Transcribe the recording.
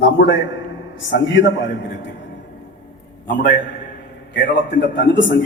നമ്മുടെ സംഗീത പാരമ്പര്യത്തിൽ, നമ്മുടെ കേരളത്തിന്റെ തനത് സംഗീത.